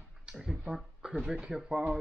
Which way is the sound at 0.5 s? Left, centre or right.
Centre.